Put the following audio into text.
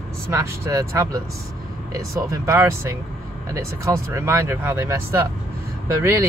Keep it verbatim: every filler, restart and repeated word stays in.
Smashed uh, tablets. It's sort of embarrassing, and it's a constant reminder of how they messed up. But really,